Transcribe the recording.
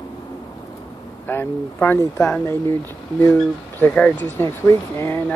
I'm finally found a new psychiatrist next week, and